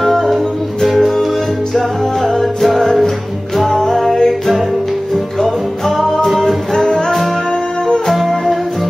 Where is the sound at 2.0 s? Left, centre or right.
Centre.